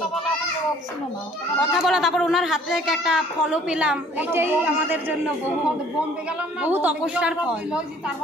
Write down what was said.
কথা বলা, তারপর ওনার হাতে থেকে একটা ফলও পেলাম, এটাই আমাদের জন্য বহু বহু তপস্যার ফল।